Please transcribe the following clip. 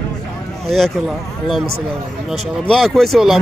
حياك الله، اللهم صل على النبي. ما شاء الله بضاعة كويسة والله.